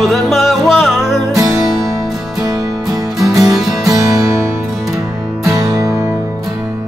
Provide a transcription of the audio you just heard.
Than my wine.